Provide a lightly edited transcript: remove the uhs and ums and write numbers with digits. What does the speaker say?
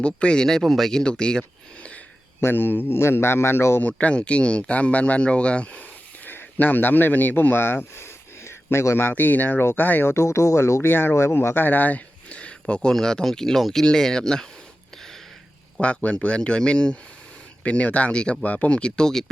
บุฟเฟ่ที่ไหนผมไปกินทุกทีครับ เหมือนบ้านเราหมุดตั้งกิ้งตามบ้านเราก็ น้ำดำในวันนี้ผมว่า ไม่ค่อยมากที่นะเราใกล้เอาทุกๆก็ลูกที่500ผมว่าใกล้ได้ พอคนก็ต้องกินลองกินเล่นะครับนะ ควักเปื่อนๆช่วยเม่น เป็นแนวทางที่ครับว่าผมกินตู้กิน